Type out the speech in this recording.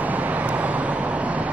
(no speech)